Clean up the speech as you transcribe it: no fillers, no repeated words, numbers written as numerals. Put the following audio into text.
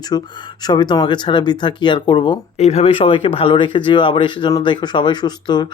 সবই তোমাকে ছাড়া বৃথা, কি আর করবো। এইভাবেই সবাইকে ভালো রেখে যেও, আবার এসে যেন দেখো সবাই সুস্থ।